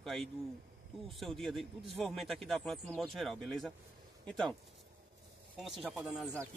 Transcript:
Aí do seu dia, do desenvolvimento aqui da planta no modo geral, beleza? Então, como você já pode analisar aqui,